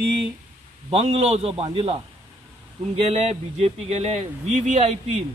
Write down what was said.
Bungalow जो बांदिला तुमगेले BJP गेले VVIP.